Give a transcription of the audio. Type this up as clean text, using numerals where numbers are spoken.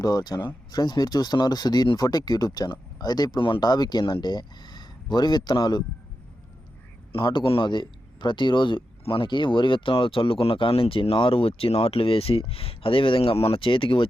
To our channel. Friends, మీరు చూస్తున్నారు Sudheer Infotech YouTube channel. అయితే ఇప్పుడు మన టాపిక్ ఏంటంటే, వరి విత్తనాలు నాటుకున్నది ప్రతిరోజు మనకి వరి విత్తనాలు చల్లుకున్న కాడ నుంచి నారు వచ్చి నాట్లు వేసి, అదేవిధంగా మన చేతికి.